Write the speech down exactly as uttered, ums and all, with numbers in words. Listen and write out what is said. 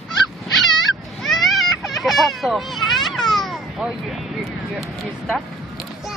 ¿Qué pasó? Oh, you, you, you, you stuck?